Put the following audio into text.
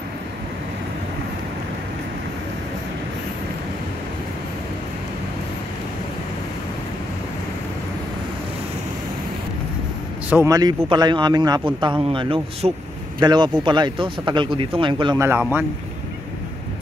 So mali po pala yung aming napuntahang ano, souk. Dalawa po pala ito. Sa tagal ko dito, ngayon ko lang nalaman.